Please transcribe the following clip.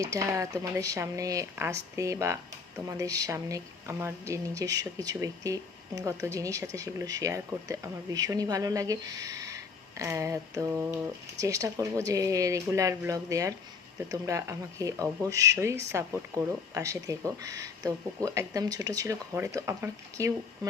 এটা তোমাদের সামনে আসতে বা তোমাদের সামনে আমার যে নিজস্ব কিছু ব্যক্তিগত জিনিস আছে সেগুলো শেয়ার করতে আমার ভীষণই ভালো লাগে। তো চেষ্টা করব যে রেগুলার ব্লগ দেওয়ার। তো তোমরা আমাকে অবশ্যই সাপোর্ট করো, পাশে থেকো। তো পুকু একদম ছোট ছিল, ঘরে তো আমার কেউ।